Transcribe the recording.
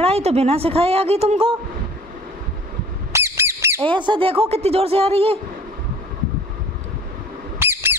लड़ाई तो बिना सिखाए आ गई तुमको। ऐसे देखो कितनी जोर से आ रही है।